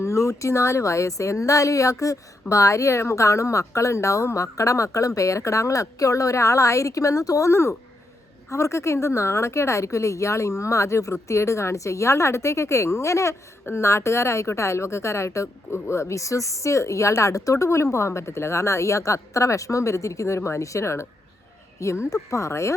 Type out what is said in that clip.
94 വയസ്സ്. എന്തായാലും ഇയാൾക്ക് ഭാര്യ കാണും, മക്കളുണ്ടാവും, മക്കളുടെ മക്കളും പേരക്കിടാങ്ങളും ഒക്കെ ഉള്ള ഒരാളായിരിക്കുമെന്ന് തോന്നുന്നു. അവർക്കൊക്കെ എന്ത് നാണക്കേടായിരിക്കുമല്ലേ ഇയാൾ ഇമ്മാതിരി വൃത്തികേട് കാണിച്ച്. ഇയാളുടെ അടുത്തേക്കൊക്കെ എങ്ങനെ നാട്ടുകാരായിക്കോട്ടെ അയൽവക്കക്കാരായിട്ട് വിശ്വസിച്ച് ഇയാളുടെ അടുത്തോട്ട് പോലും പോകാൻ പറ്റത്തില്ല. കാരണം ഇയാൾക്ക് അത്ര വിഷമം വരുത്തിയിരിക്കുന്ന ഒരു മനുഷ്യനാണ്. എന്ത് പറയാ.